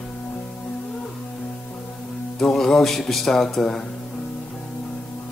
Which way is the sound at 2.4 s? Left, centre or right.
Centre.